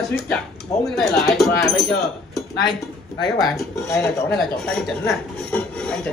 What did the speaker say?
Siết chặt bốn cái này lại. Và bây giờ đây các bạn, đây là chỗ này là chỗ tăng chỉnh nè, tăng chỉnh.